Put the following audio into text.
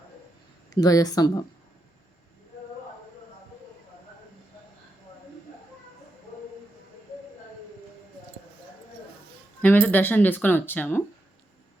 ధ్వజస్తంభం. మేమైతే దర్శనం చేసుకొని వచ్చాము.